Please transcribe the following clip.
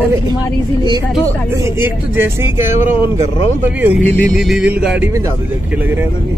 बीमारी इसीलिए एक तो जैसे ही कैमरा ऑन कर रहा हूँ तभी हिल हिल हिल हिल गाड़ी में ज्यादा झटके लग रहे हैं तभी।